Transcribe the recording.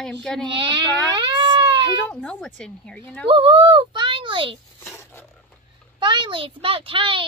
I am getting a box. I don't know what's in here, you know? Woohoo! Finally! Finally, it's about time.